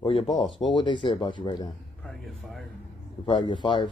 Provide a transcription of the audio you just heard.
Or your boss? What would they say about you right now? Probably get fired. You probably get fired.